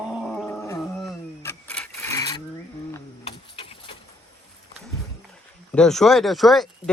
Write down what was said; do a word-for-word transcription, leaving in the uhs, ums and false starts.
เดี๋ยวช่วยเดี๋ยวช่วย。